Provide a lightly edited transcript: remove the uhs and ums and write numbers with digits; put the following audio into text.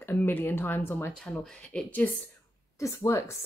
A million times on my channel. It just works.